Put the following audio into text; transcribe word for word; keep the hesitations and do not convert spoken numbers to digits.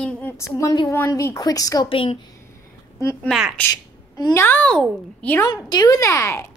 one v one v quick scoping match. No, you don't do that.